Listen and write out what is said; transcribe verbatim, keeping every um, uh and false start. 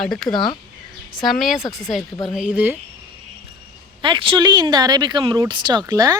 அடுக்கு தான் செம்மையாக சக்ஸஸ் ஆகிருக்கு பாருங்கள். இது ஆக்சுவலி இந்த அரேபிகம் ரூட் ஸ்டாக்கில்.